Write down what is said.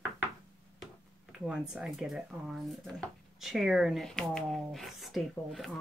Once I get it on the chair and it all stapled